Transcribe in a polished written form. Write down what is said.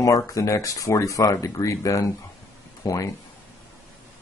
Mark the next 45-degree bend point.